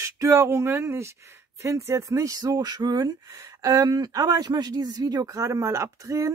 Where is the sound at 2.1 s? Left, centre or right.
Right.